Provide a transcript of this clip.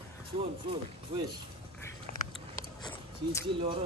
Sun, sun, wis. Siji loro.